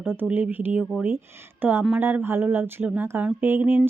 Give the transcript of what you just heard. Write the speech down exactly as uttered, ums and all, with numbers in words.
তুলি, ভিডিও করি। তো আমার আর ভালো লাগছিল না, কারণ প্রেগনেন্ট।